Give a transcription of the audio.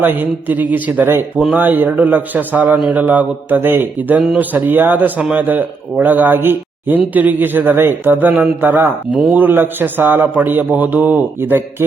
ಹಿಂತಿರುಗಿಸಿದರೆ ಪುನಃ 2 ಲಕ್ಷ ಸಾಲ ನೀಡಲಾಗುತ್ತದೆ. ಇದನ್ನು ಸರಿಯಾದ ಸಮಯದ ಒಳಗಾಗಿ ಹಿಂತಿರುಗಿಸಿದರೆ ತದನಂತರ 3 ಲಕ್ಷ ಸಾಲ ಪಡೆಯಬಹುದು. ಇದಕ್ಕೆ.